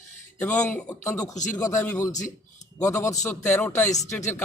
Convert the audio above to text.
এবং অত্যন্ত খুশির কথা আমি বলছি, গত বছর 13টা স্টেটের।